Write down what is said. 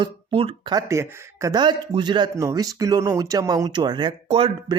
જોધપુર ખાતે કદાચ ગુજરાતનો 20 કિલોનો ઊંચામાં ઊંચો રેકોર્ડ.